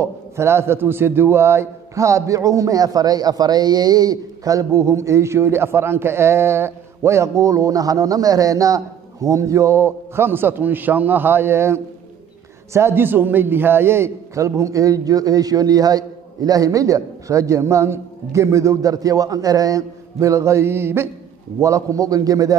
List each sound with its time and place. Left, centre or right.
0.0 s a man's voice: right
21.5 s a man's voice: right